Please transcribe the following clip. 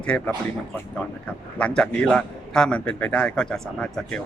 เทพและปริมณฑลก่อนนะครับ หลังจากนี้ละถ้ามันเป็นไปได้ก็จะสามารถสเกล